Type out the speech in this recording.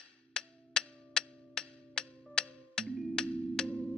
(no speech)